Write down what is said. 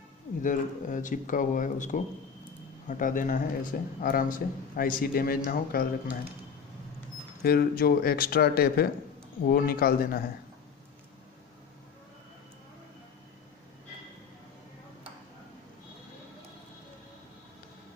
इधर चिपका हुआ है उसको हटा देना है ऐसे आराम से, आईसी डैमेज ना हो ख्याल रखना है। फिर जो एक्स्ट्रा टेप है वो निकाल देना है।